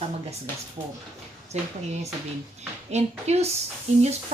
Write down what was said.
Magasgas po. So, yun po yung sabihin. In use.